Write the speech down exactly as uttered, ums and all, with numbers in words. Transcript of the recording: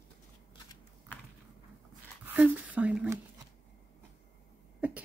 And finally, the